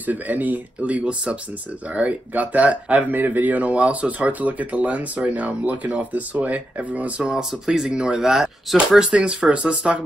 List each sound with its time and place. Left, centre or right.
0.0 s speech: right